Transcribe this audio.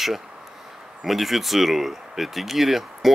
Модифицирую эти гири.